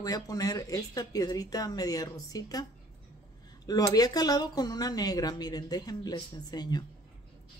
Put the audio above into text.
Voy a poner esta piedrita media rosita. Lo había calado con una negra, miren, déjenme les enseño.